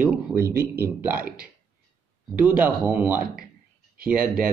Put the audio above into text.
Will be implied. Do the homework. Here there